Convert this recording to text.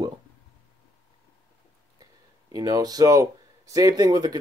Will. You know, so same thing with the